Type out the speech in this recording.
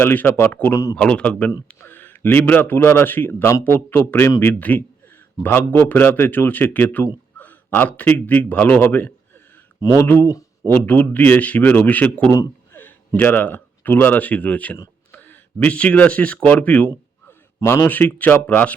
চালিসা পাঠ করুন, ভালো থাকবেন। লিব্রা তুলা রাশি, দাম্পত্য প্রেম বৃদ্ধি, ভাগ্য ফেরাতে চলছে কেতু, আর্থিক দিক ভালো হবে। মধু ও দুধ দিয়ে শিবের অভিষেক করুন যারা তুলা রাশির রয়েছেন। বৃশ্চিক রাশি স্করপিও, মানসিক চাপ হ্রাস।